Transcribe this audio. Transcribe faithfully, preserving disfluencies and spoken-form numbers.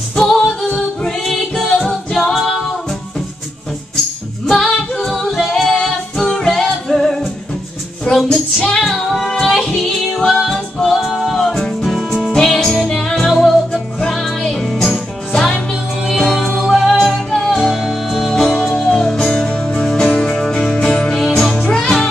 For the break of dawn, Michael left forever from the town where he was born. And I woke up crying, 'cause I knew you were gone. And I drowned.